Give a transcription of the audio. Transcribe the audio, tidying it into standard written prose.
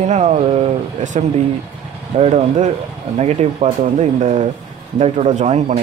நான் ஒரு SMD டயோடை வந்து நெகட்டிவ் பார்ட்டை வந்து இந்த இண்டக்டரோட ஜாயின் பண்ணி.